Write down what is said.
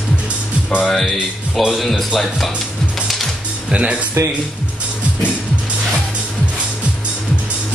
By closing the slide tongue. The next thing.